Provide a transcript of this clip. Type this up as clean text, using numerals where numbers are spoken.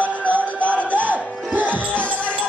ನೋಡುತ್ತಾರೆ.